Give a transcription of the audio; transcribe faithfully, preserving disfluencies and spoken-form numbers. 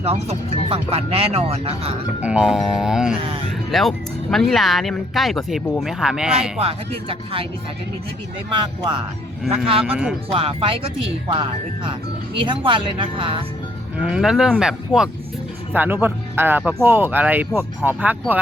น้องส่งถึงฝั่งฝันแน่นอนนะคะ อ๋อ ใช่ แล้วมะนิลาเนี่ยมันใกล้กว่าเซบูไหมคะแม่ ใกล้กว่าถ้าบินจากไทยมีสายการบินให้บินได้มากกว่า ราคาก็ถูกกว่า flight ก็ถี่กว่าด้วยค่ะ มีทั้งวันเลยนะคะ อืมแล้วเรื่องแบบพวกสาธารณูปเอ่อประโภคอะไรพวกหอพักพวก